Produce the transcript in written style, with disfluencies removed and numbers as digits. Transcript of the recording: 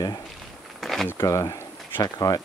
It's got a track height.